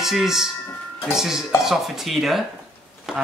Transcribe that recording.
This is asafoetida.